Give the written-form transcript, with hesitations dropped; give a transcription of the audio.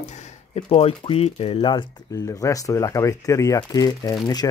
E poi qui il resto della cavetteria che